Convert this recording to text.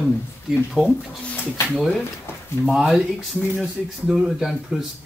Dem Punkt x0 mal x minus x0 und dann plus.